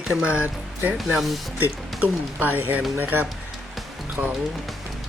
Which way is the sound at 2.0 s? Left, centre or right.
Right.